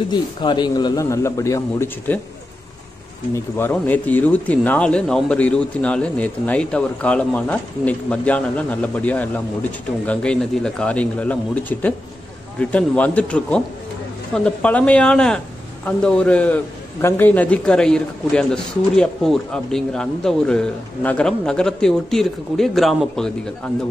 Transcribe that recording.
இறுதி காரியங்களெல்லாம் நல்லபடியாக முடிச்சுட்டு இன்னைக்கு வரோம். நேற்று 24 நவம்பர் 24 நேற்று நைட் அவர் காலமானார். இன்னைக்கு மத்தியானம்லாம் நல்லபடியாக எல்லாம் முடிச்சுட்டு கங்கை நதியில் காரியங்களெல்லாம் முடிச்சுட்டு ரிட்டன் வந்துட்ருக்கோம். அந்த பழமையான அந்த ஒரு கங்கை நதிக்கரை இருக்கக்கூடிய அந்த சூர்யாபூர் அப்படிங்கிற அந்த ஒரு நகரத்தை ஒட்டி இருக்கக்கூடிய கிராம பகுதிகள், அந்த